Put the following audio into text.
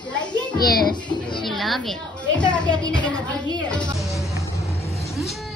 You like it? Yes, she love it. Later, Ate Atina gonna be here.